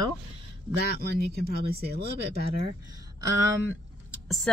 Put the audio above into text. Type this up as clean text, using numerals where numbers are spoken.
That one you can probably see a little bit better. So.